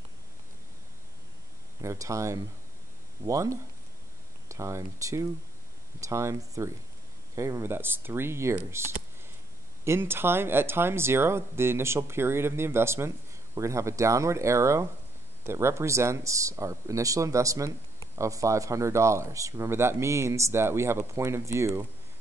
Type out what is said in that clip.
We have time 1, time 2, and time 3. Okay, remember that's 3 years. At time 0, the initial period of the investment, we're going to have a downward arrow that represents our initial investment of $500. Remember, that means that we have a point of view.